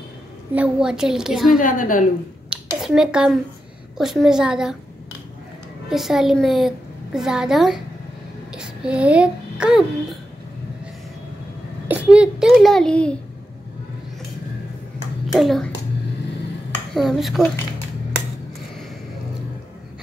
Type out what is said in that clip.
लहुआ जल गया। इसमें ज़्यादा डालो, इसमें कम, उसमें ज़्यादा। इस वाली में ज़्यादा, इसमें कम। इसमें इतनी डाली। चलो अब इसको।